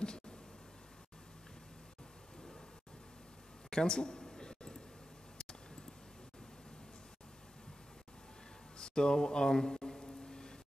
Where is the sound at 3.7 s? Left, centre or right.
Centre.